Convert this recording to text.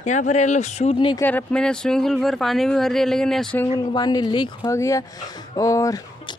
यहाँ पर ये लोग शूट नहीं कर रहे। मैंने स्विमिंग पूल पर पानी भी भर दिया, लेकिन यह स्विमिंग पूल का पानी लीक हो गया। और।